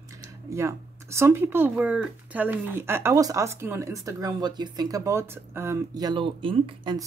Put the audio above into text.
Yeah, some people were telling me, I was asking on Instagram what you think about yellow ink, and